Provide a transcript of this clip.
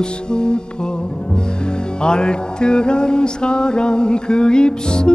슬퍼 알뜰한 사랑 그 입술.